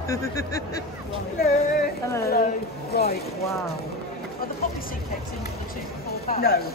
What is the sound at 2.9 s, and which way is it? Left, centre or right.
Speech, left.